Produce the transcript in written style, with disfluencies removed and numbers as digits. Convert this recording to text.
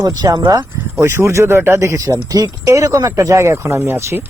হচ্ছে আমরা ওই সূর্যোদয়টা দেখেছিলাম। ঠিক এইরকম একটা জায়গা এখন আমি আছি।